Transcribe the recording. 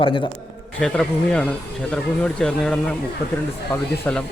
പറഞ്ഞത്. ക്ഷേത്രഭൂമിയാണ്. ക്ഷേത്രഭൂമിയോട് ചേർന്ന് കിടന്ന 32 പകുതി സ്ഥലം.